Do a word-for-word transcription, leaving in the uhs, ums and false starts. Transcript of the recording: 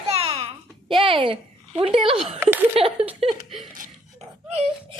ஏய், உண்டியல.